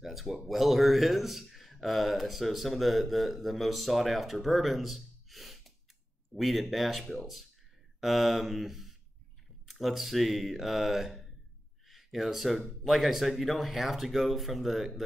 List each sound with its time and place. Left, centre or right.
0.0 s a man's voice: centre